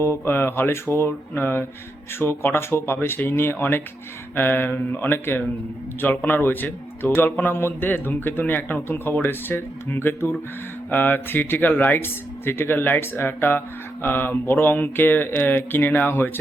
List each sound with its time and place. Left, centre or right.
0.0 s a man's voice: left